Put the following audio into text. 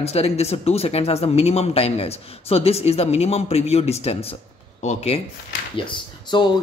Considering this 2 seconds as the minimum time, guys. So this is the minimum preview distance. Okay, yes. So